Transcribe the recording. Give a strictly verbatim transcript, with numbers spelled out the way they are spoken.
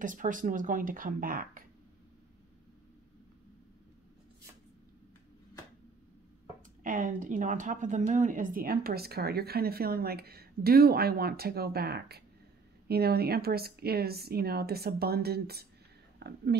This person was going to come back. And, you know, on top of the moon is the Empress card. You're kind of feeling like, do I want to go back? You know, the Empress is, you know, this abundant,